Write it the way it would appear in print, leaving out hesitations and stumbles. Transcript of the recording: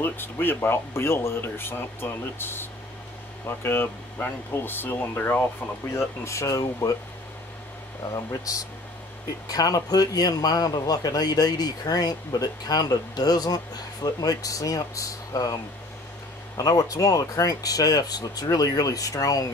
Looks to be about billet or something. It's like a, I can pull the cylinder off in a bit and show, but it kind of put you in mind of like an 880 crank, but it kind of doesn't, if that makes sense. I know it's one of the crankshafts that's really, really strong.